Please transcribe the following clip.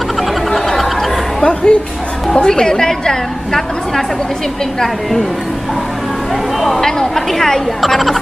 Bakit? Okay ba yun? Sige, dahil dyan, lahat naman sinasagot yung simpleng kanin. Ano, patihaya, para mas